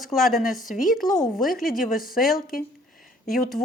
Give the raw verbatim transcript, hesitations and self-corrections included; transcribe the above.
Складене світло у вигляді веселки й.